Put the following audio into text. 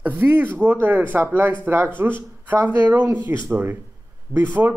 These water supply structures have their own history. Before